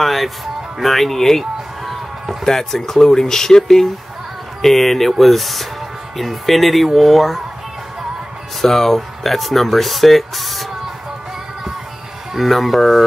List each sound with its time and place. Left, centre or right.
0.0 s music: centre
0.7 s speech: centre
2.4 s speech: centre
4.6 s speech: centre
8.5 s speech: centre
12.4 s speech: centre